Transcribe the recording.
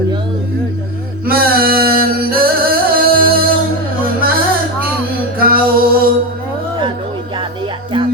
มาเด้อ มากินข้าว